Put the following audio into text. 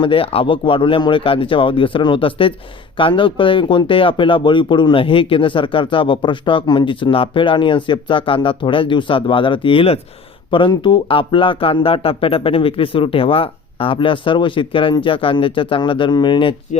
आवक वाढवल्यामुळे कांद्याच्या भावात घसरण होत असतेच. कांदा उत्पादकांनी कोणत्याही अफवेला बळी पडू नये. केंद्र सरकारचा बफर स्टॉक म्हणजेच नाफेड आणि एनसीएफचा कांदा थोड्याच दिवसात बाजारात येईलच, परंतु आपला कांदा टप्प्याटप्प्याने विक्री सुरू ठेवा. आपल्या सर्व शेतकऱ्यांच्या कांद्याचा चांगला दर मिळण्याची.